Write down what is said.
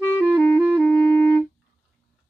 (no speech)